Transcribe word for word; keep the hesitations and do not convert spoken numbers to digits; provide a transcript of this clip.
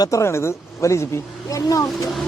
എത്രയാണ് ഇത് വലിയ ചിപ്പി? എണ്ണൂറ്.